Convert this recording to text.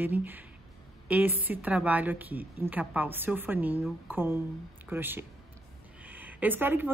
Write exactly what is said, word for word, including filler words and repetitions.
Esse trabalho aqui, encapar o seu foninho com crochê. Eu espero que